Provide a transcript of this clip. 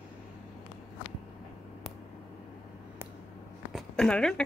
And I don't